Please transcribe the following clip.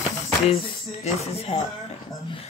This is happening.